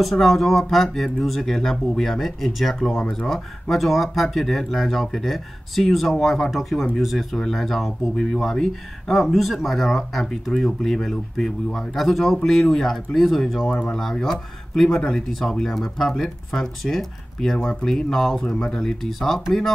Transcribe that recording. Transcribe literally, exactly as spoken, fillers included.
စတော့ကျွန်တော် path ရဲ့ music ရဲ့လှမ်းပို့ပေးရမယ် inject လုပ်ရမယ်ဆိုတော့အမှကျွန်တော်က path ဖြစ်တဲ့လမ်းကြောင်းဖြစ်တဲ့ C user wifi document music ဆိုတဲ့လမ်းကြောင်းကိုပို့ပေးပြီးသွားပြီ။အဲ့တော့ music မှာကျတော့ M P three ကို play ပဲလို့ပေးပြီးသွားပြီ။ဒါဆိုကျွန်တော် play လို့ရတယ်။ Play ဆိုရင်ကျွန်တော်ကဒီမှာလာပြီးတော့ play button လေးတိဆောက်ပြီးလိုက်မယ်။ Public function play play now ဆိုတဲ့ method လေးတိဆောက် play now။